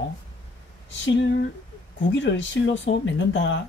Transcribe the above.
구기를 실로서 맺는다.